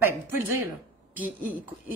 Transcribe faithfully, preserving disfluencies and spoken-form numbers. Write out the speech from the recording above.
Ben, vous pouvez le dire, là. Puis,